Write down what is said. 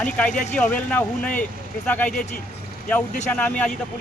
आणि कायद्याची अवहेलना होऊ नये, पेसा कायद्याची, या उद्देशानं आम्ही आज इथं पोलीस.